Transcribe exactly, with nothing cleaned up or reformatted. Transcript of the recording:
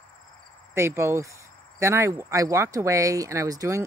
They both, then I, I walked away and I was doing